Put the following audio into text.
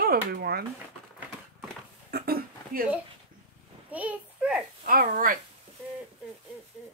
Hello, everyone. This first. All right.